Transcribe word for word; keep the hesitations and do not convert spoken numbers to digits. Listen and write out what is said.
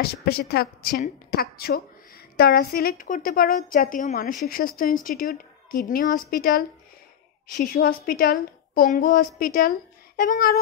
আশেপাশে থাকছেন থাকছো তারা সিলেক্ট করতে পারো জাতীয় মানসিক স্বাস্থ্য institute, kidney hospital, শিশু হসপিটাল, পঙ্গু হসপিটাল এবং আরও।